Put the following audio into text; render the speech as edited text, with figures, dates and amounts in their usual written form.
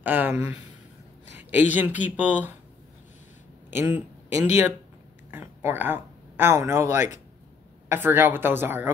Asian people, in India, or I don't know, like, I forgot what those are.